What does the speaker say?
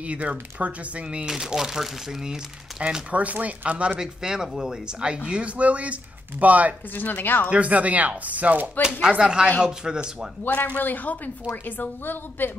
Either purchasing these or purchasing these. And personally, I'm not a big fan of lilies. I use lilies, but because there's nothing else. There's nothing else. So I've got high hopes for this one. What I'm really hoping for is a little bit